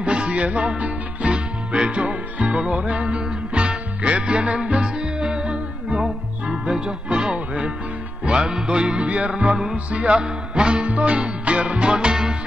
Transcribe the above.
De cielo sus bellos colores, que tienen de cielo sus bellos colores, cuando invierno anuncia, cuando invierno anuncia.